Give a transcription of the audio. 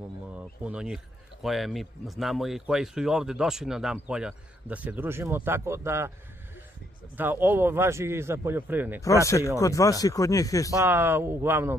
Puno njih koje mi znamo i koji su i ovde došli na dan polja da se družimo, tako da ovo važi i za poljoprivrednike. Prosek kod vas i kod njih isto? Pa uglavnom.